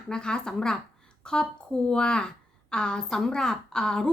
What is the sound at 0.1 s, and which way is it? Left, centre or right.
A woman's voice, centre.